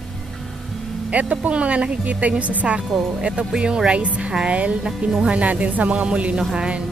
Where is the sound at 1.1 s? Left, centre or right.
Right.